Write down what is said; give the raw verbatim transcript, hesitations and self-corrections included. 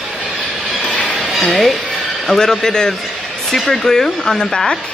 All right, a little bit of super glue on the back.